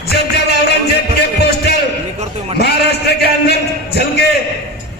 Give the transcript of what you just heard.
जब जब औरंगजेब के पोस्टर महाराष्ट्र के अंदर झलके।